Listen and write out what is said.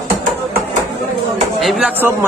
এইবিলাক চব।